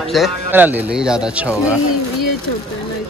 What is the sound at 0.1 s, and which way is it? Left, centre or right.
Speech, centre.